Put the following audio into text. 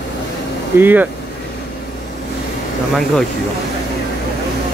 1月，还蛮可惜哦。